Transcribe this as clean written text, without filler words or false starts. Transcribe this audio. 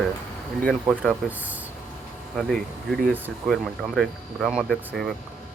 Indian post ಆಫೀಸ್ನಲ್ಲಿ GDS requirement, ಅಂದರೆ ಗ್ರಾಮ ಡಾಕ್ ಸೇವಕ್.